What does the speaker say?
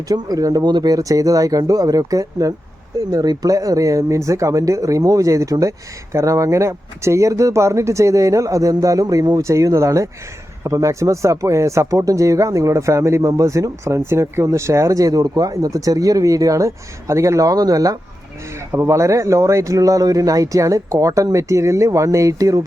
ഒരു 2-3 പേർ ചെയ്തതായി കണ്ടു. അവരൊക്കെ reply means comment remove ചെയ്തിട്ടുണ്ട്. കാരണം അങ്ങനെ ചെയ്യരുത് പറഞ്ഞിട്ട് ചെയ്തു കഴിഞ്ഞാൽ അതെന്തായാലും റിമൂവ് ചെയ്യുന്നതാണ്. അപ്പോൾ മാക്സിമം സപ്പോർട്ടും ചെയ്യുക. നിങ്ങളുടെ ഫാമിലി മെമ്പേഴ്സിനും ഫ്രണ്ട്സിനൊക്കെ ഒന്ന് ഷെയർ ചെയ്ത് കൊടുക്കുക. ഇന്നത്തെ ചെറിയൊരു വീഡിയോ ആണ്, അധികം ലോങ് ഒന്നുമല്ല. അപ്പോൾ വളരെ ലോ റേറ്റിലുള്ള ഒരു നൈറ്റിയാണ്. കോട്ടൺ മെറ്റീരിയലിൽ 180.